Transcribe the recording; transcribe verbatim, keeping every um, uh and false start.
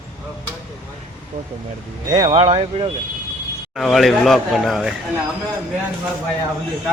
Photo મારી દઈએ. હે, વાળો આવી પડ્યો કે? આ વાળી બ્લોગ બનાવે. અને અમે મેન મારા ભાઈ આ બધું.